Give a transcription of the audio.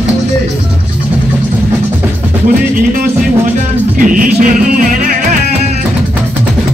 Mo ní iná tí wọ́n dá kì í ṣe inú ẹlẹ́rẹ́.